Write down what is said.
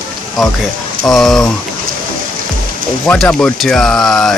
Okay. What about